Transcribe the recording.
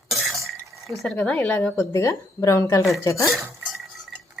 చూసారు కదా, ఇలాగ కొద్దిగా బ్రౌన్ కలర్ వచ్చాక.